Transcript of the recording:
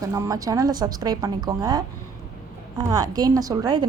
நம்ம சேனலை சப்ஸ்கிரைப் பண்ணிக்கோங்க. அகெயின் நான் சொல்கிறேன், இது.